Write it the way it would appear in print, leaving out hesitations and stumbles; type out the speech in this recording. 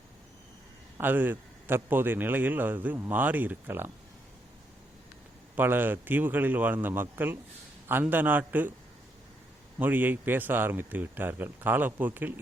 அது தற்போதைய நிலையில் அது மாறி இருக்கலாம். பல தீவுகளில் வாழ்ந்த மக்கள் அந்த நாட்டு மொழியை பேச ஆரம்பித்து விட்டார்கள். காலப்போக்கில்.